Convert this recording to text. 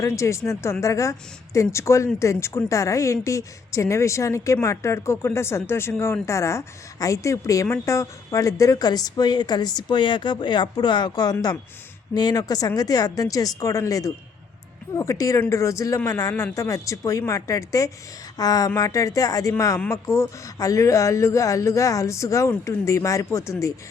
చేసినంత తొందరగా తెంచుకుంటారా ఏంటి? చిన్న విషయానికే మాట్లాడుకోకుండా సంతోషంగా ఉంటారా? అయితే ఇప్పుడు ఏమంటావు? వాళ్ళిద్దరూ కలిసిపోయాక అప్పుడు కొందాం. నేనొక సంగతి అర్థం చేసుకోవడం లేదు. 1-2 రోజుల్లో మా నాన్న అంతా మర్చిపోయి మాట్లాడితే అది మా అమ్మకు అలుసుగా ఉంటుంది, మారిపోతుంది.